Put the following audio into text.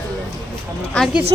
আর কিছু?